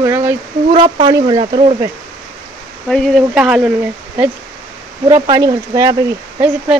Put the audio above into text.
Guys पूरा पानी भर जाता है रोड पे। गाइस ये देखो क्या हाल बन गया गाइस, पूरा पानी भर चुका है यहाँ पे भी गाइस, इतना।